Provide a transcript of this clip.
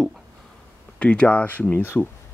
这家是民宿。